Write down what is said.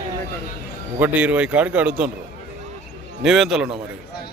1.20 కాడికి అడుగుతుండ్రు. నీవెంతలో ఉన్నావు మరి?